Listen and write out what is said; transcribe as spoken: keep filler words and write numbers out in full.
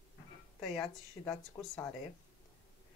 Tăiați și dați cu sare.